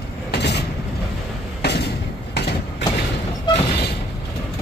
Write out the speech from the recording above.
(no speech)